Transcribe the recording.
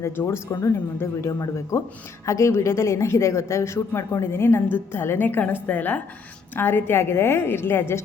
ಜೋಡಿಸ್ಕೊಂಡು ನಿಮ್ಮ ಮುಂದೆ ವೀಡಿಯೋ ಮಾಡಬೇಕು. ಹಾಗೆ ಈ ವಿಡಿಯೋದಲ್ಲಿ ಏನಾಗಿದೆ ಗೊತ್ತಾ, ಶೂಟ್ ಮಾಡ್ಕೊಂಡಿದ್ದೀನಿ, ನಂದು ತಲೆನೇ ಕಾಣಿಸ್ತಾ ಇಲ್ಲ, ಆ ರೀತಿ ಆಗಿದೆ. ಇರಲಿ, ಅಡ್ಜಸ್ಟ್.